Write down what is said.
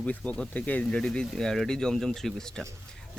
Piece পক্ষ থেকে ready ready জমজম three পিসটা।